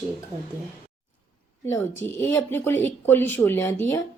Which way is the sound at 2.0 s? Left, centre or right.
Centre.